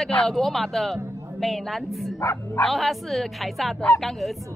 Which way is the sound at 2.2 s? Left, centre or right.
Left.